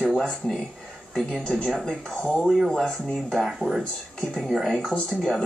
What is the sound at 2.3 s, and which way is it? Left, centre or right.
Speech, centre.